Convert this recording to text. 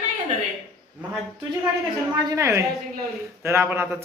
नाही घेणार आहे. तुझी गाडी कशाला, माझी नाही होय. चार्जिंग लावली. तर आपण आता.